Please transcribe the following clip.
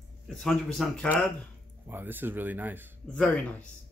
It's 100% cab. Wow, this is really nice. Very nice.